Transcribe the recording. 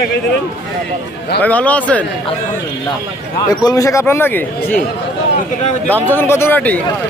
ভাই ভালো আছেন? আলহামদুলিল্লাহ। এই কলমি শাক আপনার নাকি? জি। দাম চাচ্ছেন কত কাটি?